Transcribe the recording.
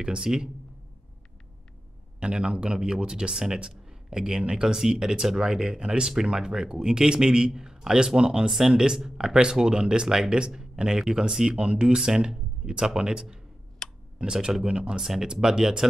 You can see, and then I'm going to be able to just send it again. You can see edited right there, and that is pretty much very cool. In case maybe I just want to unsend this, I press hold on this like this, and then you can see undo send. You tap on it and it's actually going to unsend it. But they are telling